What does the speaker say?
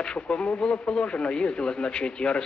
Що кому було положено, їздила, значить, і.